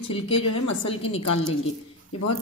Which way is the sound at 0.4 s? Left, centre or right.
Left.